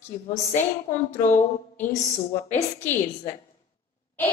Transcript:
que você encontrou em sua pesquisa.